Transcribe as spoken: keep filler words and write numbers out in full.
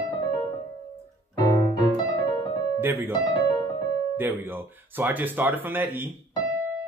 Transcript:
There we go. There we go. So I just started from that E.